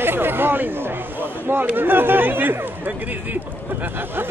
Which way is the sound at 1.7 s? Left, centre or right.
Right.